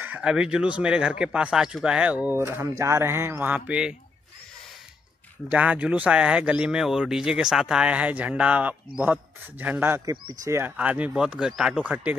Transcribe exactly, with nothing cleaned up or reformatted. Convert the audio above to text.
अभी जुलूस मेरे घर के पास आ चुका है और हम जा रहे हैं वहाँ पे जहाँ जुलूस आया है गली में, और डीजे के साथ आया है। झंडा बहुत, झंडा के पीछे आदमी बहुत टाटो खट्टे।